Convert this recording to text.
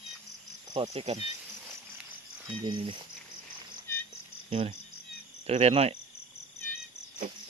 ทอดใส่กัน นี่ นี่ นี่ นี่มัน ตั๊กแตนน้อย